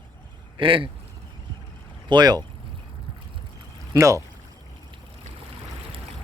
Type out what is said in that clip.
പോയോ? ഉണ്ടോ?